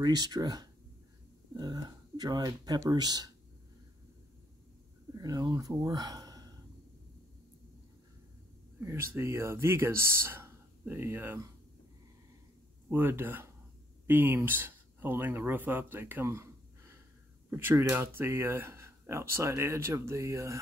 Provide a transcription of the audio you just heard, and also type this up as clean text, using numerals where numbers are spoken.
Ristra dried peppers they're known for. Here's the vigas, the wood beams holding the roof up. They come protrude out the outside edge of the